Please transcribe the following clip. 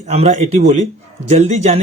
আমরা এটি বলি, জলদি জানে।